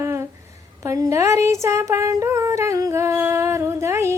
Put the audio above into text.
Pandharicha Pandurang हृदयी.